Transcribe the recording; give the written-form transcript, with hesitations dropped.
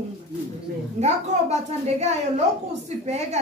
Ngakho bathandekayo, lokhu sibheka.